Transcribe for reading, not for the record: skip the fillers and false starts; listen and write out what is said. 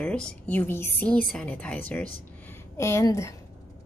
UVC sanitizers, and